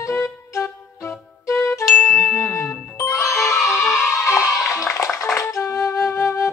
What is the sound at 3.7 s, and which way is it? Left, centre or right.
Music, left.